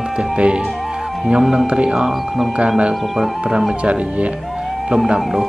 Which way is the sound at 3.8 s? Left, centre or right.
Right.